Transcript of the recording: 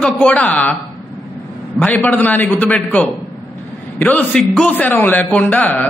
కూడా భయపడదు నాని, గుర్తుపెట్టుకో. ఈరోజు సిగ్గు శరం లేకుండా.